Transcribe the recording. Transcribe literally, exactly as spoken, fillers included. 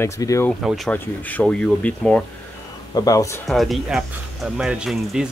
Next video I will try to show you a bit more about uh, the app uh, managing this.